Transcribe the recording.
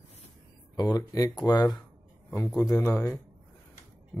और एक वायर हमको देना है।